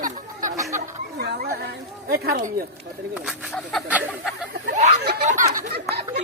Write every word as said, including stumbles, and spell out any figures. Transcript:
এই খারো মিয়া।